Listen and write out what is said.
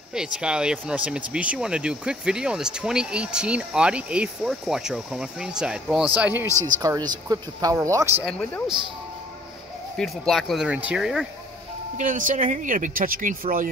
Hey, it's Kyle here from Northside Mitsubishi. I want to do a quick video on this 2018 Audi A4 Quattro coming from the inside. Roll inside here, you see this car is equipped with power locks and windows. Beautiful black leather interior. Looking in the center here, you got a big touchscreen for all your